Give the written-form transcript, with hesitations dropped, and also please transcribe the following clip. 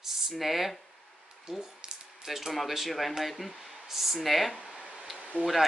Snä, hoch, vielleicht doch mal richtig reinhalten, Snä oder